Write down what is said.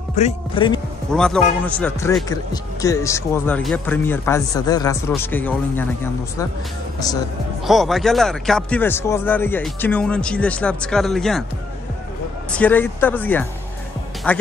Hurmatli obunachilar, Tracker 2 ishqibozlariga premier pozitsiyada рассрочка ga olingan ekan, do'stlar. Xo'p, akalar, Captiva ishqibozlariga 2010-yilda ishlab chiqarilgan. Kerak edi bizga.